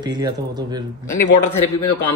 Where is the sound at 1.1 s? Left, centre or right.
Left.